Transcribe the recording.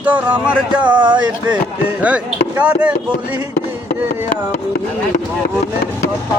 তোর আমার যায় পেটে, কারে বলি যে আমি মনের কথা।